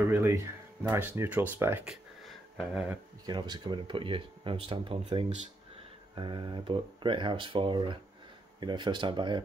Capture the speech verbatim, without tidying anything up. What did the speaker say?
A really nice neutral spec. Uh, you can obviously come in and put your own stamp on things, uh, but great house for uh, you know, first time buyer.